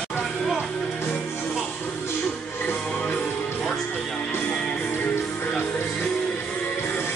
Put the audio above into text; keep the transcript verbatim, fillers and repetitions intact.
Partially, yeah.